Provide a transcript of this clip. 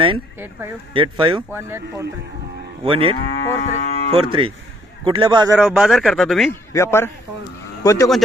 9 85 85 1843. 18 43. 43. कुठल्या बाजारावर बाजार करता तुम्ही, व्यापार? हो. कोणत्या कोणत्या?